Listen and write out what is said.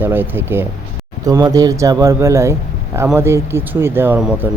বিদ্যালয় থেকে। তোমাদের যাবার বেলায় আমাদের কিছুই দেওয়ার মতো।